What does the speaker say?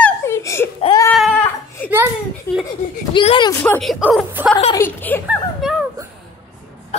Ah, no, you gotta fight. Oh, fuck. Oh, no.